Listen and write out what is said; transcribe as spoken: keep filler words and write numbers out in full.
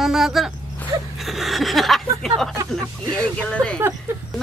কি হয়ে গেল রে?